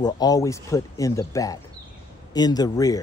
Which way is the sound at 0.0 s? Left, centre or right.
Centre.